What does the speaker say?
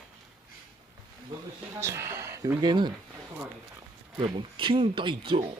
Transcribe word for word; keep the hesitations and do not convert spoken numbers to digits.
자, 여기에는 여러분 킹다이조.